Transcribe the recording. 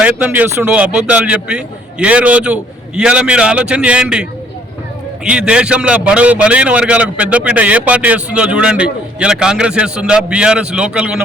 ప్రయత్నం చేస్తుండో అబద్ధాలు చెప్పి ఏ రోజు ఇవాళ మీరు ఆలోచన చేయండి. ఈ దేశంలో బడవు బలహీన వర్గాలకు పెద్దపీట ఏ పార్టీ వేస్తుందో చూడండి. ఇలా కాంగ్రెస్ వేస్తుందా, బీఆర్ఎస్ లోకల్గా ఉన్న